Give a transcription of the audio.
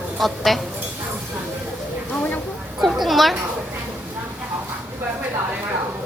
어때? 아, 그냥 콩국물?